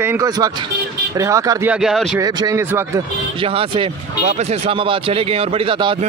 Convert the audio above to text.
इनको इस वक्त रिहा कर दिया गया है और शुहैब शाहीन इस वक्त यहाँ से वापस इस्लामाबाद चले गए हैं और बड़ी तादाद में।